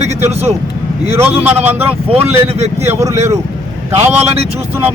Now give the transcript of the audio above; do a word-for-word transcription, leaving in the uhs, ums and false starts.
తెలుసు. ఈరోజు మనం అందరం ఫోన్ లేని వ్యక్తి ఎవరు లేరు. కావాలని చూస్తున్నాం.